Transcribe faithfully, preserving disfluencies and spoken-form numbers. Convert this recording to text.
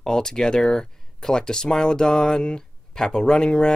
All together, CollectA Smilodon, Papo Running Rex.